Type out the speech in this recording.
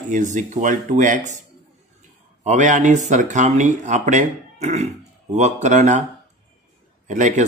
Is equal to x. હવે આની સરખામણી આપણે વક્રના, એટલે કે